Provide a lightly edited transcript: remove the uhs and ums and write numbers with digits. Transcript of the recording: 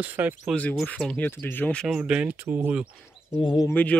Just 5 poles away from here to the junction, then to Uho Major